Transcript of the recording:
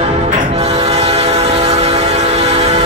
(no speech)